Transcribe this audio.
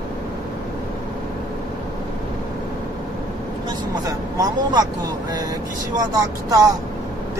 はい、すみません。まもなく、岸和田北。